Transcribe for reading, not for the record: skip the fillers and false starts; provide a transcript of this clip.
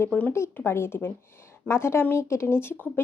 পরিমাণটা একটু বাড়িয়ে দিবেন। মাথাটা আমি কেটে নিচ্ছি, খুব।